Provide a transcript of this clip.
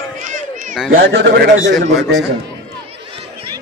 ज्ञानज्योति पनि गरिसकेको छ।